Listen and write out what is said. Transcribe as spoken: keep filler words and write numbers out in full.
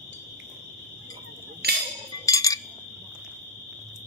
(no speech)